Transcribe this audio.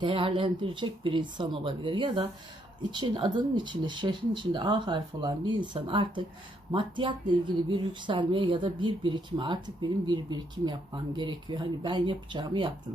Değerlendirecek bir insan olabilir. Ya da adının içinde, şehrin içinde A harfi olan bir insan artık maddiyatla ilgili bir yükselmeye ya da bir birikime, artık benim bir birikim yapmam gerekiyor. Hani ben yapacağımı yaptım.